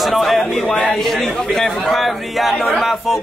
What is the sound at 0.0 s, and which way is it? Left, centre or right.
Chatter, centre.